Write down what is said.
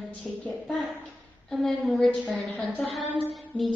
Take it back and then return hand to hand, knee.